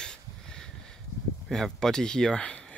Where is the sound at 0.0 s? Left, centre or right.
Centre.